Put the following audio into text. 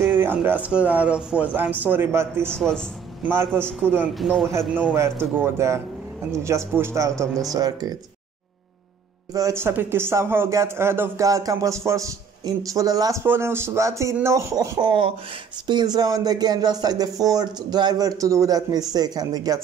Andreas Cordero falls. I'm sorry, but this was Marcos had nowhere to go there, and he just pushed out of the circuit. Sapitki somehow got ahead of Gal Campos into the last bonus, but he no spins round again, just like the fourth driver to do that mistake, and he gets